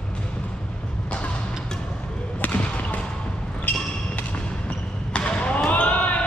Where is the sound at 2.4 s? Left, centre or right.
Left.